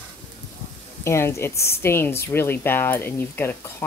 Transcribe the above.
And it stains really bad, and you've got to